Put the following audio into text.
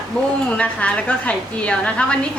บุ้งนะคะ แล้วก็ไข่เจียวนะคะ วันนี้